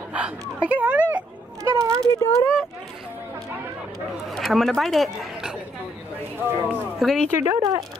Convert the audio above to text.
I can have it. Can I have your donut? I'm going to bite it. I'm going to eat your donut.